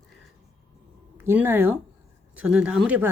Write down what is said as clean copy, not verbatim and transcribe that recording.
있나요? 저는 아무리 봐도.